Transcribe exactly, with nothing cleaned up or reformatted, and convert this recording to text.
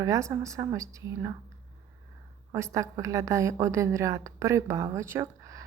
Пров'язуємо самостійно. Ось так виглядає один ряд прибавочок.